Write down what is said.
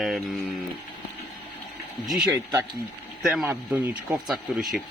Dzisiaj taki temat doniczkowca, który się